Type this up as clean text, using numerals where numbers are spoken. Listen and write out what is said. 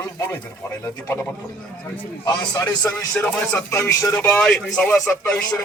बोलवायचं फोडायला ती पटापट फोडायला. हा, 2650 रुपये, 2700 रुपये, 27.25.